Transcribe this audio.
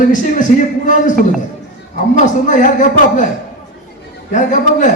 விஷயங்களை செய்யக்கூடாதுன்னு சொல்லுங்க. அம்மா சொன்னா யார் கேட்பாப்ல? யார் கேட்பாப்ல?